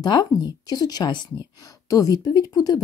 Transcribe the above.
Давні чи сучасні, то відповідь буде.